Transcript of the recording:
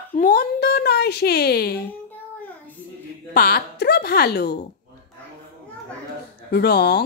মন্দ নয় সে, পাত্র ভালো, রং।